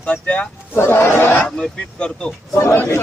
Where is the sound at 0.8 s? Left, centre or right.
Left.